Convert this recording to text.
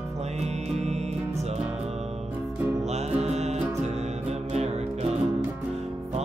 Plains of Latin America.